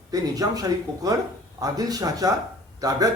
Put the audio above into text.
ते निजामशाही कोकण आदिलशहाच्या ताब्यात.